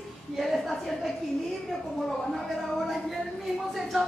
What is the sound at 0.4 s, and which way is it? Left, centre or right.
Speech, centre.